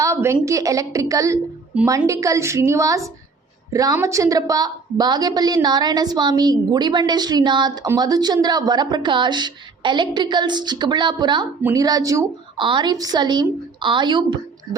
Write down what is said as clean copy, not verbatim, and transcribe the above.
Venky electrical, Mandikal Srinivas, Ramachandrappa, Bagepalli Narayanaswamy, Gudibande Srinath, Madhuchandra Varaprakash, electricals Chikkaballapur Muniraju, Arif Salim, Ayub.